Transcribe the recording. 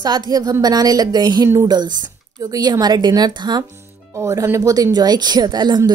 साथ ही अब हम बनाने लग गए हैं नूडल्स, क्योंकि ये हमारा डिनर था और हमने बहुत इन्जॉय किया था।